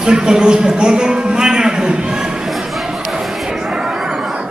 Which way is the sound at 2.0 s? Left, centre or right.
Centre.